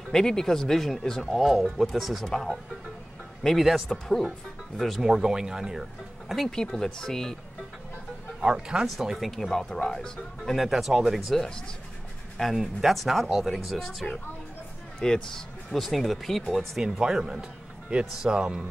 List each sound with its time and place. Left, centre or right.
0.1 s speech: centre
3.4 s speech: centre
5.0 s a man's voice: centre
6.5 s speech: centre
8.4 s a man's voice: centre
8.8 s speech: centre
9.3 s speech: centre
11.3 s speech: centre
12.5 s speech: centre
16.8 s a man's voice: centre